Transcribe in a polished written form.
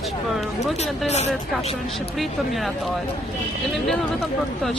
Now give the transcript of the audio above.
Për mbrojtjen e drejtave të kafshëve në Shqipëri të miratohet. Jemi mbledhur vetëm për këtë.